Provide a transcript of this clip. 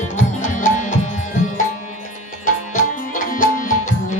Hare.